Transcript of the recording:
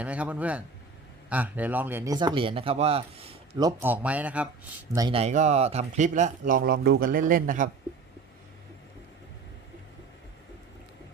ไหมครับเพื่อนๆ อ่ะเดี๋ยวลองเหรียญนี้สักเหรียญนะครับว่า ลบออกไหมนะครับ ไหนๆก็ทำคลิปแล้วลองดูกันเล่นๆนะครับ